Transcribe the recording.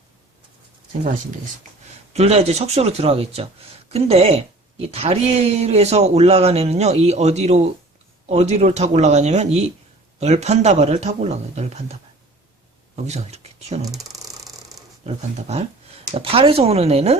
생각하시면 되겠습니다. 둘 다 이제 척수로 들어가겠죠. 근데 이 다리에서 올라간 애는요, 이 어디로 타고 올라가냐면 이 널판다발을 타고 올라가요. 널판다발. 여기서 이렇게 튀어나오는 널판다발. 팔에서 오는 애는